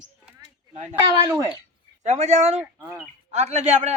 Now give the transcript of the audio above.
આવવાનું હે. સમજ આવવાનું. હા. આટલેથી આપણે.